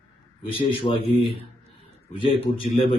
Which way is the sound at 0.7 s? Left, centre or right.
Centre.